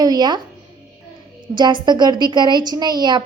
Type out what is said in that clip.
घेऊया. जास्त गर्दी करायची नाही आहे.